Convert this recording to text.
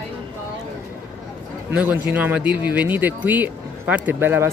Noi continuiamo a dirvi venite qui, a parte bella.